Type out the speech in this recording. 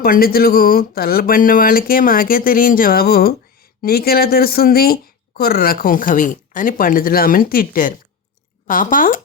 పండితులకు తలపడిన వాళ్ళకే మాకే తెలియని జవాబు నీకెలా తెలుస్తుంది, కుర్ర కుంకవి అని పండితులు ఆమెను తిట్టారు. పాప.